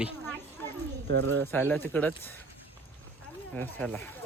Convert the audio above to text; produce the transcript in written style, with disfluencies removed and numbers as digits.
तर सायला तिकडंच. चला.